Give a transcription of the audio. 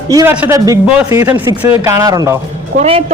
ഈ വർഷത്തെ big boss season 6 കാണാറുണ്ടോ? കുറേ.